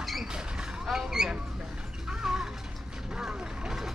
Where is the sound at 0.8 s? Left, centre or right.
Centre.